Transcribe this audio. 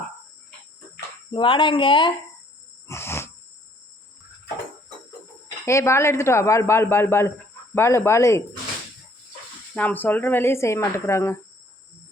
இங்கே வாடா இங்கே. ஏய், பால் எடுத்துட்டு வா. Ball ball ball ball ball ball. நாம் சொல்கிற வேலையை செய்ய மாட்டேங்கிறாங்க.